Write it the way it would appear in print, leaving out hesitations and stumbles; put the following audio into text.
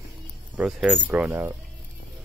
Bro's hair's grown out.